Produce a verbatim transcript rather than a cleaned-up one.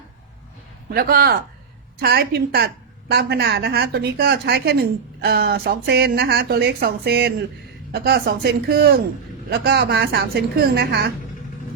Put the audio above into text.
แล้วก็ใช้พิมพ์ตัดตามขนาดนะคะ ตัวนี้ก็ใช้แค่หนึ่งเอ่อสองเซนนะคะ ตัวเล็กสองเซน แล้วก็สองเซนครึ่ง แล้วก็มาสามเซนครึ่งนะคะ